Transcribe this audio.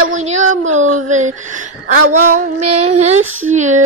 When you're moving, I won't miss you.